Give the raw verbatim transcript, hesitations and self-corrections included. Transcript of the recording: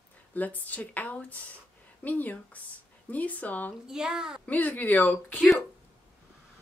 Let's check out Minhyuk's new song. Yeah. Music video. Cute.